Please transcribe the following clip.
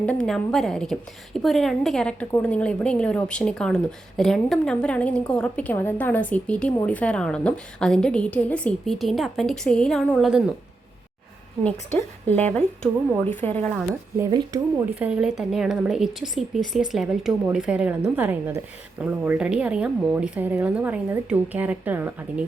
രണ്ടും നമ്പറായിരിക്കും. ഇപ്പോൾ ഒരു രണ്ട് ക്യാരക്ടർ കോഡ് നിങ്ങൾ എവിടെയെങ്കിലും ഒരു ഓപ്ഷനിൽ കാണുന്നു, രണ്ടും നമ്പറാണെങ്കിൽ നിങ്ങൾക്ക് ഉറപ്പിക്കാം അതെന്താണ്, CPT modifier ആണെന്നും അതിന്റെ ഡീറ്റെയിൽ CPTന്റെ അപ്പൻഡിക്സ് എയിലാണ് ഉള്ളതെന്നും. Next level 2 മോഡിഫയറുകളാണ്. ലെവൽ 2 മോഡിഫയറുകളെ തന്നെയാണ് നമ്മൾ HCPCS level 2 മോഡിഫയറുകളെന്നും പറയുന്നത്. നമ്മൾ ഓൾറെഡി അറിയാം, മോഡിഫയറുകളെന്ന് പറയുന്നത് 2 ക്യാരക്ടറാണ്. അതിനെ.